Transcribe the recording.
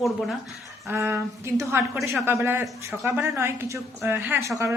করবো না, কিন্তু হট করে সকালবেলা, সকালবেলা নয় কিছু, হ্যাঁ সকালবেলা।